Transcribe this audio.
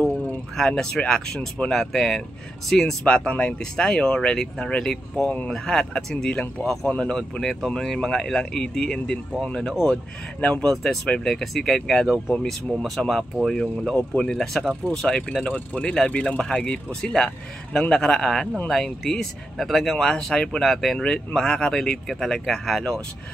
Honest reactions po natin. Since batang 90s tayo, relate na relate po ang lahat at hindi lang po ako nanonood po nito, may mga ilang ADN din po ang nanonood ng Voltes 5 Legacy. Kahit nga daw po mismo masama po yung loob po nila sa Kapuso ay pinanood po nila bilang bahagi po sila ng nakaraan ng 90s na talagang masasabi po natin, makaka-relate ka talaga halos.